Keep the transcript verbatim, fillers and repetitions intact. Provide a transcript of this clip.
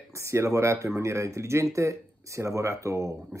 Si è lavorato in maniera intelligente, si è lavorato in